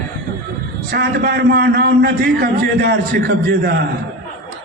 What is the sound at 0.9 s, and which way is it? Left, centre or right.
A man's voice, right.